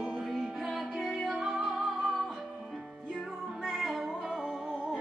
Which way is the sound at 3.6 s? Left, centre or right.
Centre.